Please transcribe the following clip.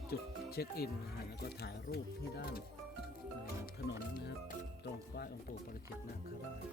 จุดเช็คอินนะฮะแล้วก็ถ่ายรูปที่ด้าน ถนนนะครับ ตรงป้ายองค์ปู่ปริจิตรนาคราช